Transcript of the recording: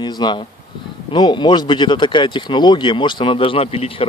Не знаю. Ну, может быть, это такая технология, может, она должна пилить хорошо.